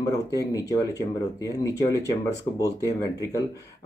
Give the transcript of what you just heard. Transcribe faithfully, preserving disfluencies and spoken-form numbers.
होते हैं, एक नीचे वाले चैम्बर होते हैं। नीचे वाले चैम्बर्स को बोलते हैं वेंट्रिकल।